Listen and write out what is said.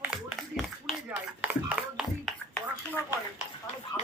রোজ যদি স্কুলে যায়, ভালো যদি পড়াশোনা করে, তাহলে ভালো।